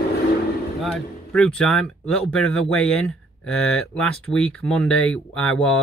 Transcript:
Right, brew time, a little bit of a weigh-in. Last week, Monday, I was